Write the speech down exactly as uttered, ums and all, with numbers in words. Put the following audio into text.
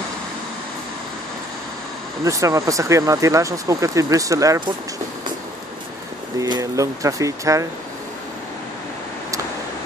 Och nu strömmar passagerarna till här som ska åka till Bryssel Airport. Det är lugn trafik här.